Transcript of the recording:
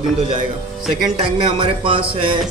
दिन तो जाएगा। सेकेंड टैंक में हमारे पास है।